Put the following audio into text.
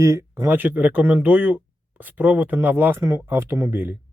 І, значить, рекомендую спробувати на власному автомобілі.